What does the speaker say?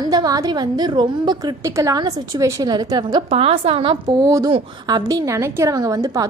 அந்த மாதிரி வந்து ரொம்ப கிரிட்டிக்கலான சுச்சுவேஷனில் இருக்கிறவங்க, பாஸ் ஆனால் போதும் அப்படின்னு நினைக்கிறவங்க வந்து.